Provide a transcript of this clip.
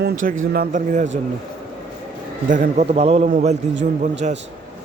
মন চায় কিছু নামতান কেনার জন্য। দেখেন কত ভালো ভালো মোবাইল, 349।